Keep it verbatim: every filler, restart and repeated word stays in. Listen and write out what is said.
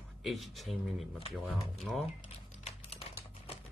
Age shaming တွေမပြောရအောင်နော်။